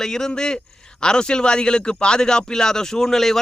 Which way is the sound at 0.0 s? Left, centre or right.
Centre.